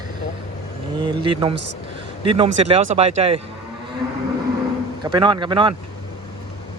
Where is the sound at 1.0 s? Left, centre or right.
Centre.